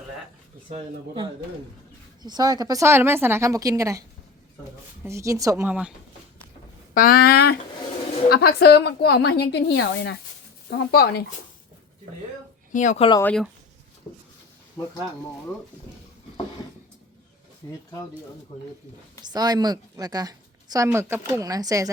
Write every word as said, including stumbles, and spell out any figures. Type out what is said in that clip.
ไปใส่นะบ่ได้เด้อ สิซอยก็ไปซอยแล้วแม่สนะคันบ่กินก็ได้ ใส่แล้ว สิกินสมมามาปลาเอาผักเสริมมากูออกมายังจนเหี่ยวนี่นะเอาของเปาะนี่ เหี่ยวเขารออยู่ มาข้างหมอแล้วเฮ็ดข้าวเดียวนี่คนเฮ็ดอยู่ ซอยหมึกแล้วก็ซอยหมึกกับกุ้งนะแซ่.